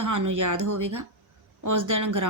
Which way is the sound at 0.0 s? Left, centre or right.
Right.